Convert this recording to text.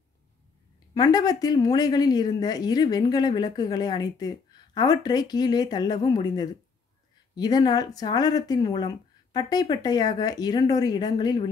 மண்டபத்தில் மூலைகளில் இருந்த இரு வெண்கல விளக்குகளை அணைத்து அவற்றை கீழே தள்ளவும் முடிந்தது. இதனால் சாளரத்தின் மூலம் பட்டை பட்டையாக இரண்டொரு இடங்களில்.